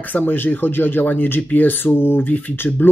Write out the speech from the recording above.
Tak samo jeżeli chodzi o działanie GPS-u, Wi-Fi czy